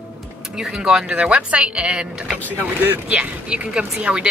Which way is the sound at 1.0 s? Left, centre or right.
Right.